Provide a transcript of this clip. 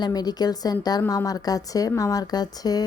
Medical centre মামার কাছে।